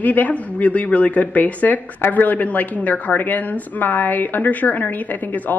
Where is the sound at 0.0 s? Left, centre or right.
Left.